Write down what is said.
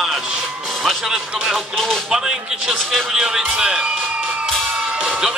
Mažoretkového klubu Panenky České Budějovice.